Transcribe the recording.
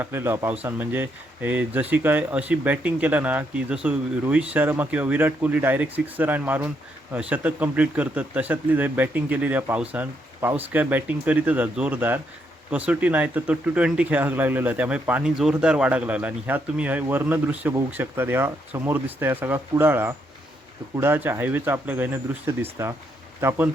टाकलेलो पावसान. म्हणजे हे जशी काय अशी बॅटिंग केला ना की जसं रोहित शर्मा किंवा विराट कोहली डायरेक्ट सिक्सर आणि मारून शतक कंप्लीट करतात, तशातली बॅटिंग केलेली आहे पावसान. पाऊस काय बॅटिंग करीतच आहे जोरदार. कसोटी नाही तर तो T20 खेळाक लागलेला, त्यामुळे पाणी जोरदार वाढाक लागला. आणि ह्या तुम्ही हे वर्ण दृश्य बघू शकता, ह्या समोर दिसता ह्या सगळा कुडाळा. तर कुडाळच्या हायवेचा आपल्या गैने दृश्य दिसता. तर आपण.